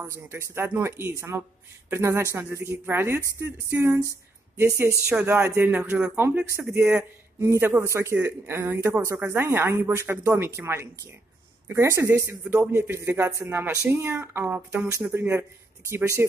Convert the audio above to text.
То есть это одно из, оно предназначено для таких graduate students. Здесь есть еще два отдельных жилых комплекса, где не такое высокое здание, они больше как домики маленькие. Ну, конечно, здесь удобнее передвигаться на машине, потому что, например, такие большие